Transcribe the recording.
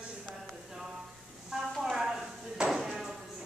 About the dock. How far out into the channel does it